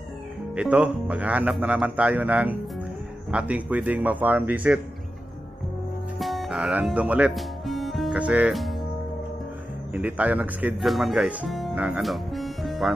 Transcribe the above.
Ito, maghahanap na naman tayo ng ating pwedeng ma-farm visit. Random ulit. Kasi hindi tayo nag-schedule man guys ng farm.